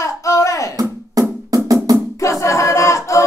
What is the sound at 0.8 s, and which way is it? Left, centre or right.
Drum, right.